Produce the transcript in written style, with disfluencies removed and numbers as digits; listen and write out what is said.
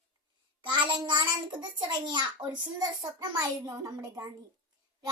കാലം കാണാൻ കുതിച്ചിറങ്ങിയ ഒരു സുന്ദര സ്വപ്നമായിരുന്നു നമ്മുടെ ഗാന്ധി.